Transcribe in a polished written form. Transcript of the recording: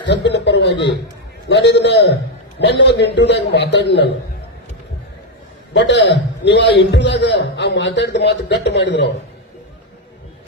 ಕಬ್ಬಿನ ಪರವಾಗಿ ನಾನು ಇದನ್ನ ಮೊನ್ನೆ ಒಂದು ಇಂಟರ್ವ್ಯೂದಾಗ ಮಾತಾಡಿ ನಾನು. ಬಟ್ ನೀವು ಆ ಇಂಟರ್ವ್ಯೂದಾಗ ಆ ಮಾತಾಡಿದ ಮಾತು ಕಟ್ ಮಾಡಿದ್ರು ಅವ್ರು.